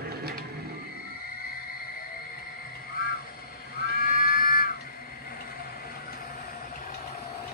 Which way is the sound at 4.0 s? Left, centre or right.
Left.